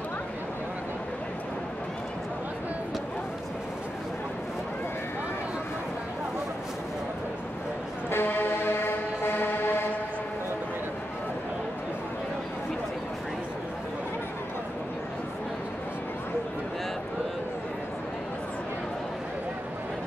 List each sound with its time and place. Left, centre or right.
8.1 s music: left